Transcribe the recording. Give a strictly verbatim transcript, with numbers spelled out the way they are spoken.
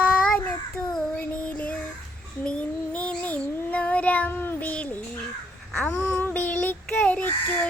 വാനത്തൂണില് മിന്നി നിന്നൊരമ്പിളി, അമ്പിളിക്കരയ്ക്കു.